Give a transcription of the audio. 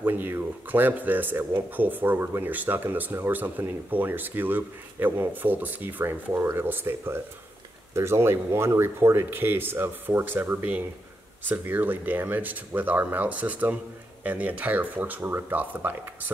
When you clamp this, it won't pull forward when you're stuck in the snow or something and you pull on your ski loop. It won't fold the ski frame forward, it'll stay put. There's only one reported case of forks ever being severely damaged with our mount system, and the entire forks were ripped off the bike.